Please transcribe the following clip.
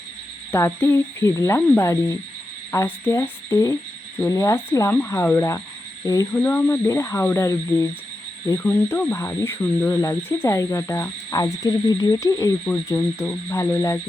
তাতেই ফিরলাম বাড়ি। আস্তে আস্তে চলে আসলাম হাওড়া। এই হলো আমাদের হাওড়ার ব্রিজ। দেখুন তো, ভারী সুন্দর লাগছে জায়গাটা। আজকের ভিডিওটি এই পর্যন্ত। ভালো লাগলে।